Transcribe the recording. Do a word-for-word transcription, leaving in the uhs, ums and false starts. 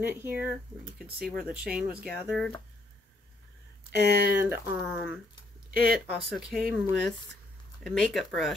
It here, where you can see where the chain was gathered. And um, it also came with a makeup brush.